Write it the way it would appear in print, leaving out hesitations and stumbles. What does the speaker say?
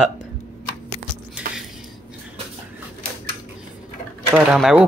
Up. But I will